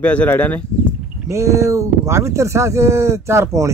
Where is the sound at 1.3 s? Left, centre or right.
Right.